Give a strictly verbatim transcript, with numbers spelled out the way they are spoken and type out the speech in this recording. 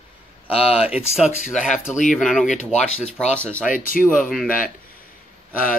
Uh, it sucks because I have to leave and I don't get to watch this process. I had two of them that uh,